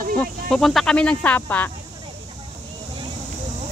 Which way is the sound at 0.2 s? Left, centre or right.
Centre.